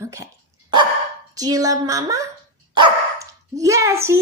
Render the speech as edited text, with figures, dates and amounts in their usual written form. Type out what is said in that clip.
Okay. Do you love Mama? Yes, she